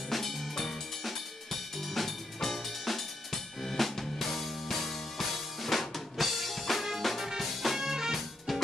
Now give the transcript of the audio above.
(no speech)